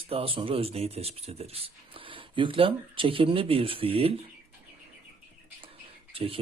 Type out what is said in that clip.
Daha sonra özneyi tespit ederiz. Yüklem çekimli bir fiil.